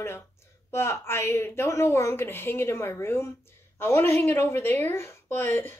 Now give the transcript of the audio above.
But I don't know where I'm going to hang it in my room. I want to hang it over there, but